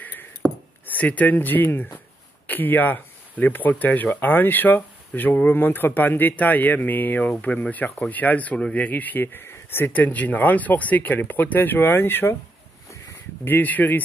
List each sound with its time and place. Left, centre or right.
0.0 s a sound: left
0.8 s speech: left
13.5 s speech: left